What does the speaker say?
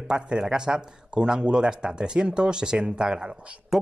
Parte de la casa con un ángulo de hasta 360 grados.